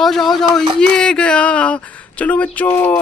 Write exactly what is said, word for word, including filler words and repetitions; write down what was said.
जाओ जाओ, ये गया। चलो बच्चों।